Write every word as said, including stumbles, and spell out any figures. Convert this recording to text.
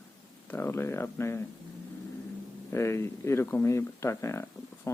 তাহলে আপনি এই এরকমই টাকা।